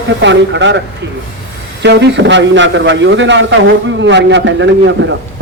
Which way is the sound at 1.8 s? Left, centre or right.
Right.